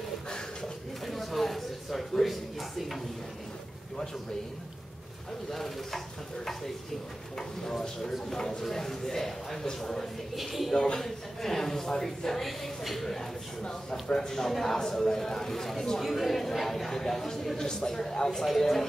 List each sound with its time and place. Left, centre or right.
1.0 s a sound: centre
5.5 s stir: centre
7.3 s speech: centre
10.3 s stir: centre
10.7 s speech: centre
13.6 s speech: centre
18.4 s stir: centre